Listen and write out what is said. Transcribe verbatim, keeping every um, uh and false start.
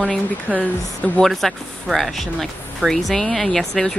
Morning because the water's like fresh and like freezing, and yesterday was